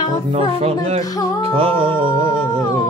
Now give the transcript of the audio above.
But not from the cold.